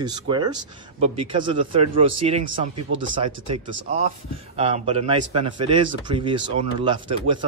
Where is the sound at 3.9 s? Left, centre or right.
Right.